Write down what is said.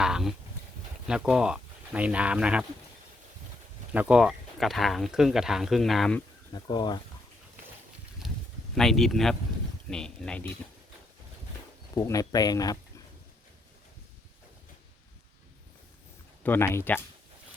าง แล้วก็ในน้ำนะครับ แล้วก็กระถางครึ่งกระถางครึ่งน้ำแล้วก็ ในดินนะครับ นี่ในดิน ปลูกในแปลงนะครับ ตัวไหนจะ